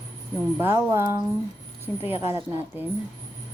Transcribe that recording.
Yung bawang, siyempre kakalat natin.